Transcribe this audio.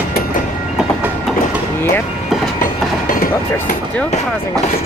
Yep. Books are still causing a